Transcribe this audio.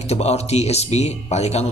نكتب RTSP، بعد كده.